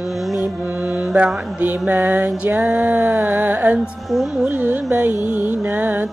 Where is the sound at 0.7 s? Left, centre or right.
Right.